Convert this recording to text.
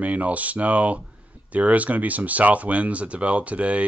Remain all snow. There is going to be some south winds that develop today.